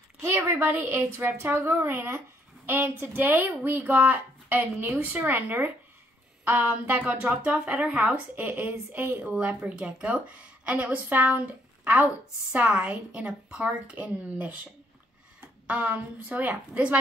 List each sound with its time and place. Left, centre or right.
0.2 s a woman's voice: right